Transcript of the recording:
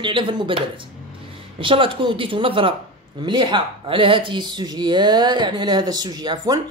الاعلام في المبادلات. ان شاء الله تكونوا ديتوا نظره مليحة على هذه ال sujet، يعني على هذا ال sujet عفوا.